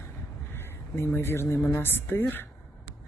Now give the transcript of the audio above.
Неймовірний монастир.